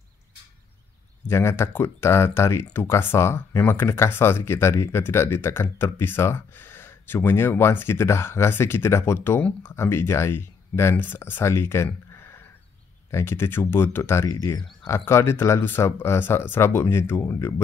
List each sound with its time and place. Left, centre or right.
1.2 s speech: left